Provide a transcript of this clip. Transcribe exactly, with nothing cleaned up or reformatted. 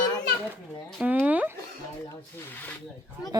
อืม ขายแล้วซื้อเรื่อยๆขาย